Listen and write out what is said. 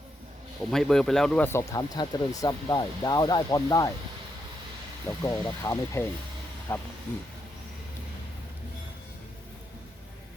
ผมให้เบอร์ไปแล้วด้วยว่าสอบถามชาติเจริญทรัพย์ได้ ดาวได้ผ่อนได้ แล้วก็ราคาไม่แพงนะครับ